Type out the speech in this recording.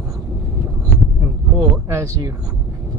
And pull as you